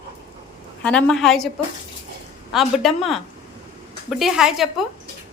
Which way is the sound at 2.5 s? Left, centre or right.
Centre.